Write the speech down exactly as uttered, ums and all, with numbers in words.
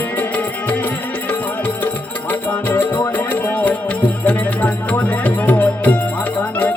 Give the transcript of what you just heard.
માતાને તોલે કોઈ, ગણેશાને તોલે કોઈ, માતાને.